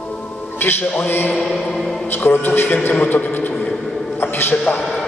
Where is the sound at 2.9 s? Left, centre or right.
Left.